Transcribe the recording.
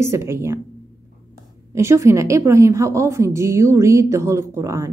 7 أيام. نشوف هنا إبراهيم، how often do you read the Holy Quran؟